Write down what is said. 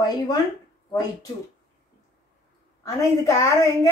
Y1 Y2. ஆனால் இதுக்கு ஆரோ எங்கே?